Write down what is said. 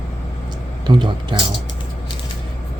ต้องหยอดกาว